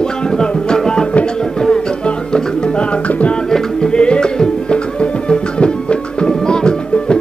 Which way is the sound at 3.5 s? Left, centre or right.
Centre.